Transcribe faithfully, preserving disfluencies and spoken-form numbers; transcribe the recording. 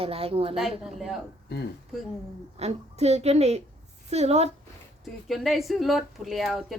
หลายงวด ได้ แล้ว นั่นแล้ว อืม พึ่ง อันถือจนได้ซื้อรถ ถือจนได้ซื้อรถผู้แล้วจน